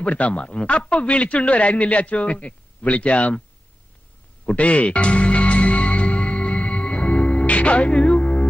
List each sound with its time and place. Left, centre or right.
0.0 s a man's voice: left
4.5 s music: left